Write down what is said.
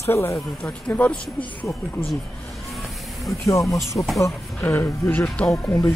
Relevem, tá? Aqui tem vários tipos de sopa, inclusive. Aqui, ó, uma sopa vegetal com